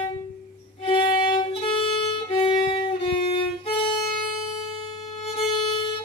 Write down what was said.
(no speech)